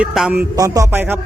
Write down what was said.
ติดตามตอนต่อไปครับ